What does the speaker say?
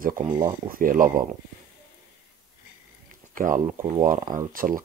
عزكم الله، وفيه لافابو. كاع ال couloir عاود.